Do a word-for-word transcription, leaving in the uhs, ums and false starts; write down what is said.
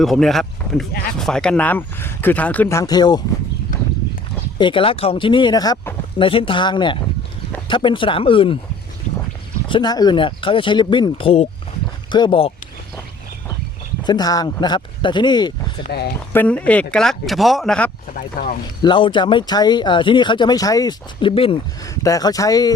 อผมเนี่ยครับเป็นฝายกั้นน้ำคือทางขึ้นทาง trail เอกลักษณ์ของที่นี่นะครับ ในเส้นทางเนี่ย ถ้าเป็นสนามอื่น เส้นทางอื่นเนี่ยเขาจะใช้ริบบิ้นผูกเพื่อบอกเส้นทางนะครับ แต่ที่นี่ สแบ เป็นเอกลักษณ์เฉพาะนะครับ สบายทอง เราจะไม่ใช้เอ่อที่นี่เขาจะไม่ใช้ริบบิ้น แต่เขาใช้